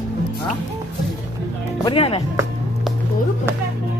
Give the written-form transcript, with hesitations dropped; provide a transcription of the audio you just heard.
हाँ? बढ़िया ना। 2 रुपये।